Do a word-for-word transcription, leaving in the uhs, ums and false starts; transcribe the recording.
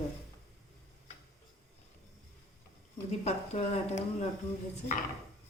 अगदी पातळ लाटावून लाटून घ्यायचं.